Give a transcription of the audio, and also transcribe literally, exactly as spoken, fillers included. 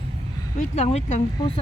Wait lang, wait lang. Post.